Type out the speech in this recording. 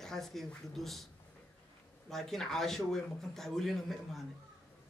Xaaskeyga Firduus, laakiin Caasho way maqan tahay, welina ma imaanin.